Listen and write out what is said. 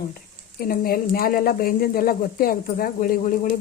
ನೋಡಿರಿ, ಇನ್ನು ಮ್ಯಾಲೆಲ್ಲ ಬೈಂದಿಂದೆಲ್ಲ ಗೊತ್ತೇ ಆಗ್ತದೆ, ಗುಳಿ ಗುಳಿ ಗುಳಿ.